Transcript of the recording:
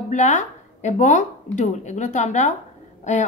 তবলা এবং ঢোল, এগুলো তো আমরা।